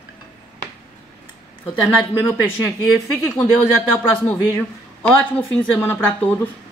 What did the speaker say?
Vou terminar de comer meu peixinho aqui. Fiquem com Deus e até o próximo vídeo. Ótimo fim de semana pra todos.